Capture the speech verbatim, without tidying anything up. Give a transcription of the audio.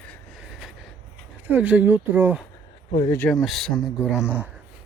Także jutro pojedziemy z samego rana.